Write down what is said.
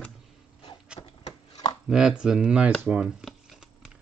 That's a nice one.